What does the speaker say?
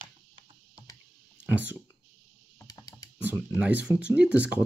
Also, so nice funktioniert das gerade.